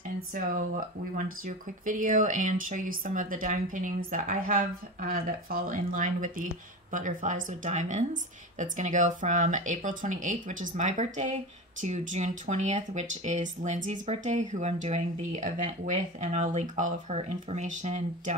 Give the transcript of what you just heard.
And so we wanted to do a quick video and show you some of the diamond paintings that I have that fall in line with the Butterflies with Diamonds. That's going to go from April 28th, which is my birthday, to June 20th, which is Lindsay's birthday, who I'm doing the event with, and I'll link all of her information down.